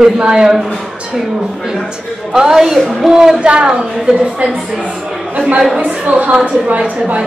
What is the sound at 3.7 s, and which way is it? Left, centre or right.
Speech, centre.